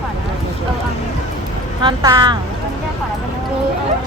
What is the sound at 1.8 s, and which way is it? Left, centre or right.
Speech, centre.